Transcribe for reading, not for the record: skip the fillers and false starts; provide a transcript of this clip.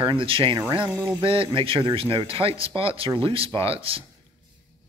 Turn the chain around a little bit, make sure there's no tight spots or loose spots.